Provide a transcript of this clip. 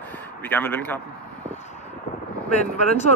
Vi gerne vil vinde kampen. Men hvordan så